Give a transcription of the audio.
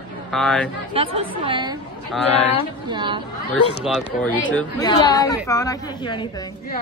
Hi. That's Josue. Hi. Yeah. What is this vlog for? YouTube? Yeah. My phone, I can't hear anything. Yeah.